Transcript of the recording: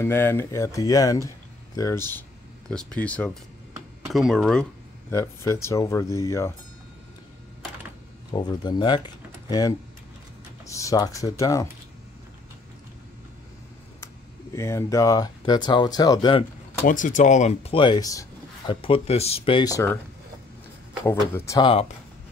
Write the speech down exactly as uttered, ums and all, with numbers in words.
And then at the end, there's this piece of cumaru that fits over the uh, over the neck and socks it down. And uh, that's how it's held. Then once it's all in place, I put this spacer over the top.